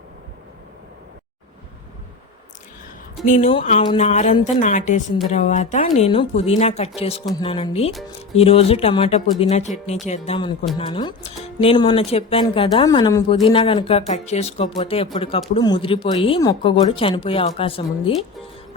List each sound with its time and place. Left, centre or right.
3.2 s speech: left